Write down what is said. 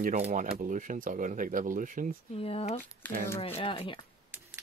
You don't want evolutions, so I'll go ahead and take the evolutions. Yep, you're right out here.